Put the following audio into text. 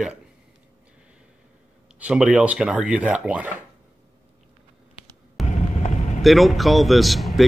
Somebody else can argue that one. They don't call this Big